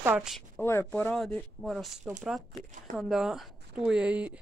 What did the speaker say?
Touch lepo radi, mora se to pratiti. Onda tu je i